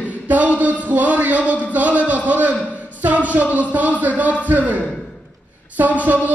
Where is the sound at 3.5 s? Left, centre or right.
Right.